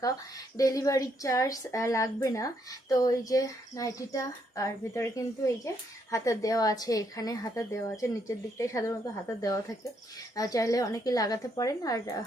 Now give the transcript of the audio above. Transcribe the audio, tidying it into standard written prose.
Delivery charge লাগবে না। তো এই যে নাইটিটা, আর ভেতরে কিন্তু এই যে হাতা দেওয়া আছে, এখানে হাতা দেওয়া আছে, নিচের দিকটাই সাধারণত হাতা দেওয়া থাকে, চাইলে অনেকে লাগাতে পারেন। আর